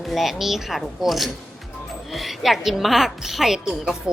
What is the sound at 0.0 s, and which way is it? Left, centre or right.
A woman's voice, centre.